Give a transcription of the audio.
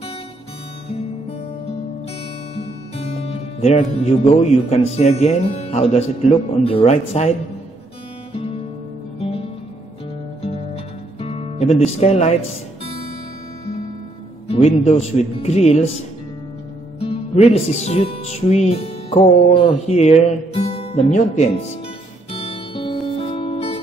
There you go, you can see again how does it look on the right side. Even the skylights, windows with grills. Grills is what we call here the mountains.